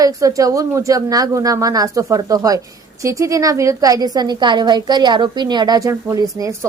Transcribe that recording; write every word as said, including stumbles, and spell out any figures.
એકસો ચૌદ મુજબના ગુનામાં નાસતો ફરતો હોય, જેથી તેના વિરુદ્ધ કાયદેસરની કાર્યવાહી કરી આરોપીને અડાજણ પોલીસને.